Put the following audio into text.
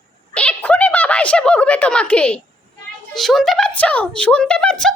এক্ষুনি বাবা এসে বকবে তোমাকে। শুনতে পাচ্ছ? শুনতে পাচ্ছ?